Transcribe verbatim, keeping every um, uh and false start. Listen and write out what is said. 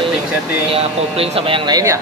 Setting-setting. Ya, kopling sama yang lain ya.